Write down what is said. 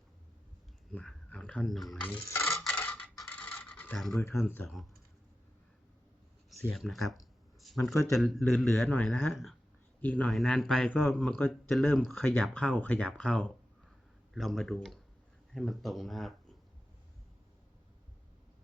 มาเอาท่อนหนึ่งมานี้ ตามด้วยท่อนสอง เสียบนะครับ มันก็จะเหลือๆหน่อยนะฮะ อีกหน่อยนานไปก็มันก็จะเริ่มขยับเข้าขยับเข้า เรามาดู ให้มันตรงนะครับ